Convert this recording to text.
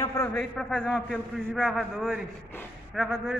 Aproveito para fazer um apelo para os desbravadores. Desbravadores.